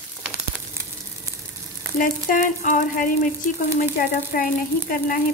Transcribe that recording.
लहसुन और हरी मिर्ची को हमें ज़्यादा फ्राई नहीं करना है।